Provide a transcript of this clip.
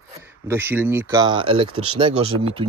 Do silnika elektrycznego, żeby mi tu